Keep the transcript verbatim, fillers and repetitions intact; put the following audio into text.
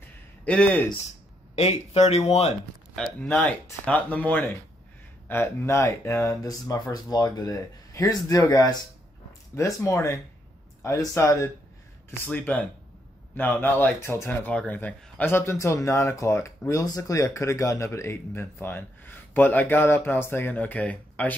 It is eight thirty-one at night, not in the morning, at night, and this is my first vlog today. Here's the deal, guys. This morning, I decided to sleep in. No, not like till ten o'clock or anything. I slept until nine o'clock. Realistically, I could have gotten up at eight and been fine. But I got up and I was thinking, okay, I should